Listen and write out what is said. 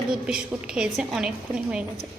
দুধ বিস্কুট খেয়েছে, অনেকক্ষণই হয়ে গেছে।